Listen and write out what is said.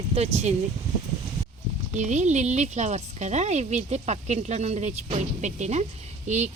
వచ్చింది. ఇవి lily flowers కదా, ఇవి అయితే పక్కింట్లో నుండి తెచ్చి పెట్టిన. ఈ.